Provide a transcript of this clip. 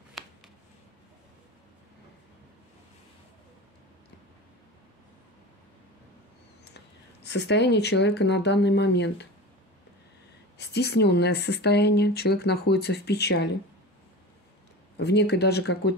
Состояние человека на данный момент. Стесненное состояние, человек находится в печали, в некой даже какой-то